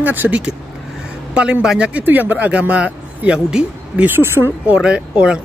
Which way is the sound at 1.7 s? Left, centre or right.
Centre.